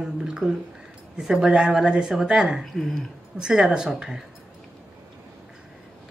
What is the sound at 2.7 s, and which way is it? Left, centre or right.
Speech, centre.